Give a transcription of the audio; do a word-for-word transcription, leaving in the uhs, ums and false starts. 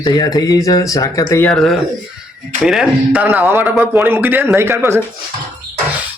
તૈયાર થઈ ગઈ છે, શાક તૈયાર છે. વિરેન, તારે નાહવા માટે પાણી મૂકી દે, નહીં કાઢ પાસે.